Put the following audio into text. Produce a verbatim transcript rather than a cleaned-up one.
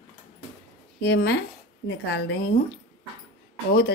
ये मैं निकाल रही हूँ। बहुत।